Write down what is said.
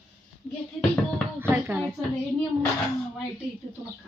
घेते ती गं. हाय का नाही? काय चाललंय? नियम वाईट आहे इथं तुला.